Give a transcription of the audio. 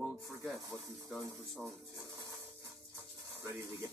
Won't forget what you've done for Solitude. Ready to get.